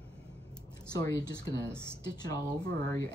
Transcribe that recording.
So are you just gonna stitch it all over, or are you